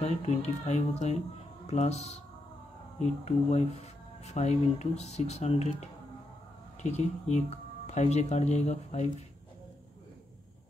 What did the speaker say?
है 25 होता है, प्लस ये 2/5 इंटू 600, ठीक है। ये 5 से काट जाएगा, 5।